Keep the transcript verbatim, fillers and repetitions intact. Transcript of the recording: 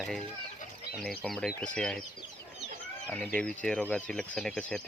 आहे आणि कोंबडे कसे आहेत आणि देवीचे रोगाची लक्षणे कसे आहेत.